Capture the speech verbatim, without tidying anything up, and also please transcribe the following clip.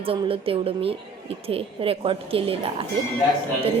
जमलं तेवढं मी इथे रेकॉर्ड केलेलं आहे. तर.